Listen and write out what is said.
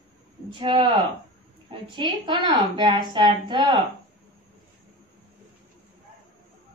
ଝ ଅଛି କଣ? ବ୍ୟାସାର୍ଦ୍ଧ।